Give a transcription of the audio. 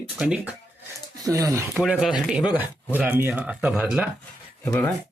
कणिक पोळ्या करायसाठी. हे बघा, होरा आम्ही आत्ता भाजला. हे बघा.